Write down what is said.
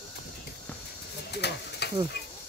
Ừ.